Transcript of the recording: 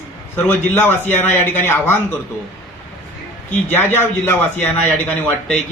सर्व जिल्हावासियांना या ठिकाणी आवाहन करतो की ज्या ज्या जिल्हावासियांना या ठिकाणी वाटतंय की.